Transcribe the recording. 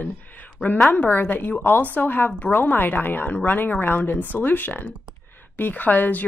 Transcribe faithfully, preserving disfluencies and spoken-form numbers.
Remember that you also have bromide ion running around in solution because you're